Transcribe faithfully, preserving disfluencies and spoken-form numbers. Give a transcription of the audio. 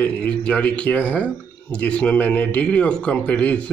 जारी किया है, जिसमें मैंने degree of comparison.